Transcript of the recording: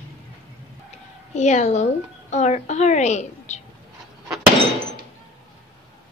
Yellow or orange.